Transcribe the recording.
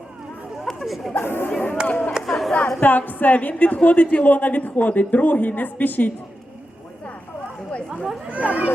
Так, все, він відходить, Ілона відходить. Другий, не спішіть.